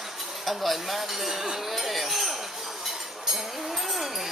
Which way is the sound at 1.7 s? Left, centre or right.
Centre.